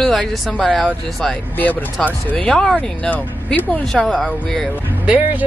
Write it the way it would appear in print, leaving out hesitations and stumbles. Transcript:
Like just somebody I would just like be able to talk to. And y'all already know, people in Charlotte are weird. They're just